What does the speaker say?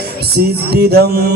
सिद्धिदं।